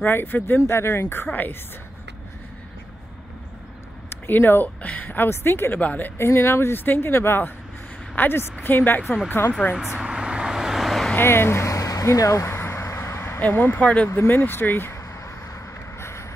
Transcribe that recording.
Right? For them that are in Christ. You know, I was thinking about it, and then I was just thinking about, I just came back from a conference, and, you know, and one part of the ministry,